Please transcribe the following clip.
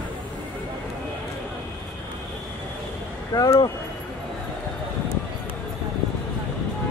चलो।